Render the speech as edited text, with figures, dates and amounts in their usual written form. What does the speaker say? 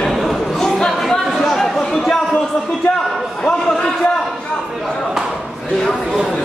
Постучался, он постучал! Он постучал!